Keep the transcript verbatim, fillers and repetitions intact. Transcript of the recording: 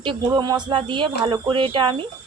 গুঁড়ো মশলা দিয়ে ভালো করে এটা আমি।